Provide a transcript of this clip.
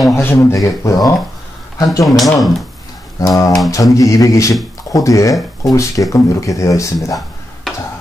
하시면 되겠고요. 한쪽 면은 전기 220 코드에 꼽을 수 있게끔 이렇게 되어 있습니다. 자,